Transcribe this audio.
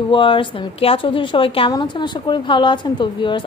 Viewers, আমি কেয়া চৌধুরী। সবাই কেমন আছেন? আশা করি ভালো আছেন। তো ভিউয়ার্স,